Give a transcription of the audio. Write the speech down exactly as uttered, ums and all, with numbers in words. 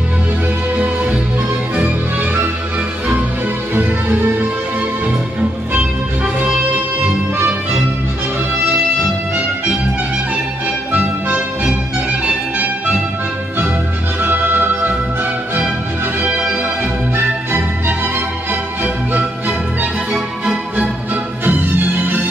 (no speech)